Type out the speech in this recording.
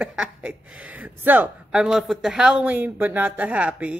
bag. So I'm left with the Halloween, but not the happy.